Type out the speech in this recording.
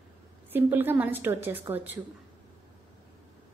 సింపుల్గా మనం స్టోర్ చేసుకోవచ్చు.